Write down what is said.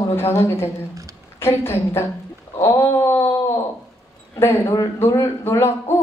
변하게 되는 캐릭터입니다. 네, 놀랐고.